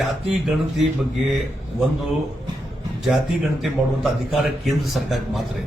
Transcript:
ಜಾತಿ ಗಣತಿ ಬಗ್ಗೆ ಒಂದು ಜಾತಿ ಗಣತಿ ಮಾಡುವಂತ ಅಧಿಕಾರ ಕೇಂದ್ರ ಸರ್ಕಾರಕ್ಕೆ ಮಾತ್ರ ಇದೆ.